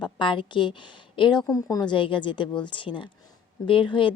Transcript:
পার্কে এরকম কোনো জায়গা যেতে বলছি না। বের হয়ে।